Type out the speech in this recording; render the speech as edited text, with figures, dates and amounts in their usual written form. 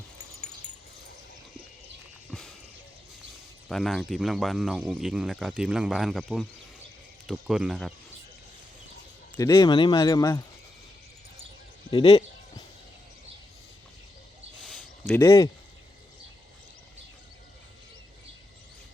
ป้านางทีมหลังบ้านน้องอุ๋งอิง และก็ทีมหลังบ้านครับผม ทุกคนนะครับ ดีดีมานี่มาเร็วมา ดีดี ดีดี